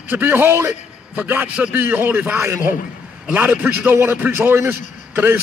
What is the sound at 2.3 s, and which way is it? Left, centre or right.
Speech, right.